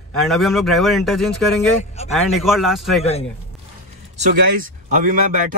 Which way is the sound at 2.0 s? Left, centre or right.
Centre.